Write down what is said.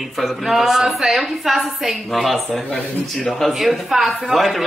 Quem que faz a apresentação? Nossa, eu que faço sempre. Nossa, ela é mentirosa. Eu que faço. Walter,